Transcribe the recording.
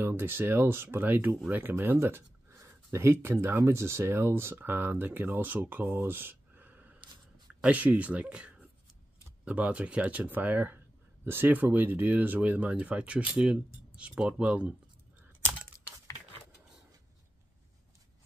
Onto cells, but I don't recommend it. The heat can damage the cells and it can also cause issues like the battery catching fire. The safer way to do it is the way the manufacturers do it, spot welding.